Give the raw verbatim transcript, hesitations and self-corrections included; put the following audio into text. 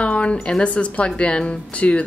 And this is plugged in to